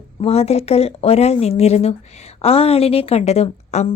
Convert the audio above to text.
വാതിൽക്കൽ ഒരാൾ നിന്നിരുന്നു. ആ ആളിനെ കണ്ടതും.